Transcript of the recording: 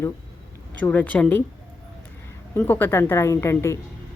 చూడొచ్చండి. ఇంకొక తంత్ర ఏంటంటే,